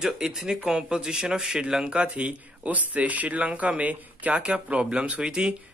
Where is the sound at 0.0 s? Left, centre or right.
Centre.